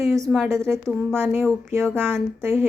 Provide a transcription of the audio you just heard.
Use ಮಾಡಿದ್ರೆ ತುಂಬಾ ಉಪಯೋಗ ಅಂತ.